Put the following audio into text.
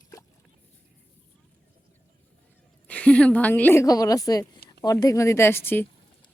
ভাঙলে খবর আছে, অর্ধেক নদীতে আসছি।